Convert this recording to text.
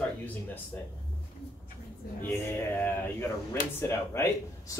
Start using this thing? Yeah, you gotta rinse it out, right?